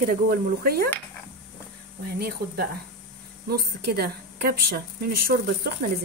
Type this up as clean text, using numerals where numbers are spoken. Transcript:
كده جوه الملوخية. وهناخد بقى نص كده كبشة من الشوربة السخنة.